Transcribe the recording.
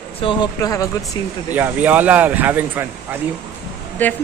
So hope to have a good scene today. Yeah, we all are having fun. Are you? Definitely.